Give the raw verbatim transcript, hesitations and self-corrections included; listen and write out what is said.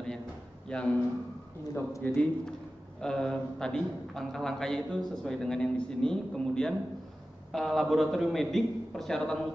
Yang ini, Dok. Jadi eh, tadi langkah-langkahnya itu sesuai dengan yang di sini. Kemudian eh, laboratorium medik persyaratan.